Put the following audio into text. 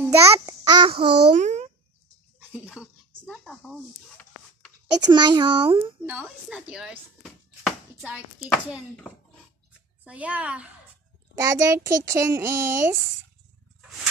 That a home? No, it's not a home. It's my home. No, it's not yours. It's our kitchen. So yeah. The other kitchen is.